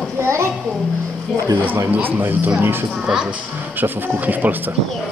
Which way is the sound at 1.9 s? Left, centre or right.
Right.